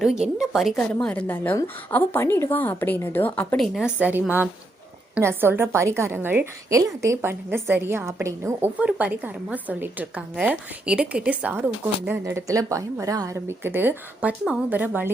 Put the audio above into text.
என்ன பரிகாரமாக இருந்தாலும் அவள் பண்ணிடுவா அப்படின்னதும், அப்படின்னா சரிம்மா, நான் சொல்கிற பரிகாரங்கள் எல்லாத்தையும் பண்ணுங்க சரியா அப்படின்னு ஒவ்வொரு பரிகாரமாக சொல்லிட்டு இருக்காங்க. இதை கேட்டு சாருவுக்கும் வந்து அந்த இடத்துல பயம் வர ஆரம்பிக்குது. பத்மாவும் வர வழி.